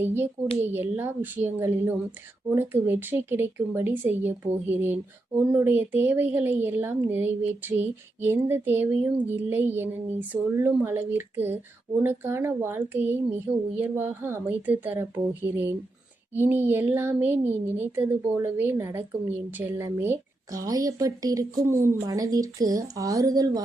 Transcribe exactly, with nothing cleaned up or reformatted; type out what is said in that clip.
செய்யக்கூடிய எல்லா விஷயங்களிலும் உனக்கு வெற்றி கிடைக்கும்படி செய்ய போகிறேன். உன்னுடைய தேவைகளை எல்லாம் நிறைவேற்றி எந்த தேவையும் இல்லை என நீ சொல்லும் அளவிற்கு உனக்கான வாழ்க்கையை மிக உயர்வாக அமைத்து தரப்போகிறேன். இனி எல்லாமே நீ நினைத்தது போலவே நடக்கும் என் செல்லமே. காயப்பட்டிருக்கும் உன் மனதிற்கு ஆறுதல்.